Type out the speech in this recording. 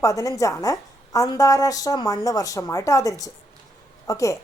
15 അന്താരാഷ്ട്ര മണ്ണ് വർഷമായിട്ട് ആദരിച്ചത്. ഓക്കെ.